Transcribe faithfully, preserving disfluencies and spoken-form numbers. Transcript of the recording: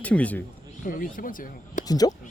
팀이지. 형, 여기 세 번째예요. 진짜?